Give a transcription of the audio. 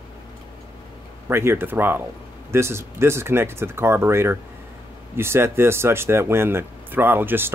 Right here at the throttle. This is connected to the carburetor. You set this such that when the throttle just